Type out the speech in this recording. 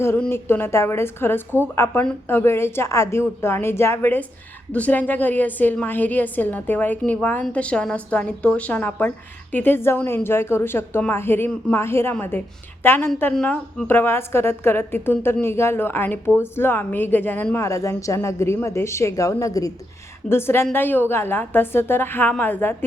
घरून निघतो ना त्यावेळेस खरंच खूप आपण वेळेच्या आधी उठतो आणि ज्या वेळेस दुसऱ्यांच्या घरी असेल, माहेरी असेल ना, तेव्हा एक निवांत क्षण असतो आणि तो क्षण आपण तिथेच जाऊन एन्जॉय करू शकतो माहेरामध्ये. त्यानंतर ना प्रवास करत करत तिथून तर निघालो आणि पोचलो आम्ही गजानन महाराजांच्या नगरीमध्ये, शेगाव नगरीत. दुसऱ्यांदा योग आला. तसं तर हा माझा.